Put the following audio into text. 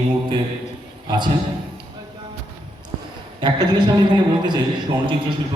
মুহূর্তে আছেন। একটা জিনিস আমি এখানে বলতে চাই, চলচ্চিত্র শিল্প।